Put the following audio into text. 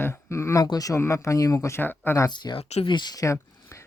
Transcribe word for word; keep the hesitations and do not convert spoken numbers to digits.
Małgosiu, ma Pani Małgosia rację. Oczywiście.